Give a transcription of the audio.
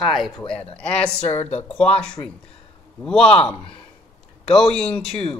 Type and answer the question. 1. Going to.